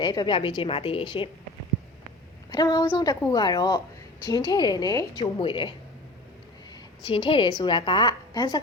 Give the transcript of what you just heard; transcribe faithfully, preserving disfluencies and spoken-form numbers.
ပြောပြပေးခြင်းပါသေးရဲ့ရှင်။ပထမဆုံးတစ်ခုကတော့ဂျင်းထည့်တယ်နဲ့ဂျိုးမွေတယ်။ဂျင်းထည့်တယ်ဆိုတာကဘန်းစ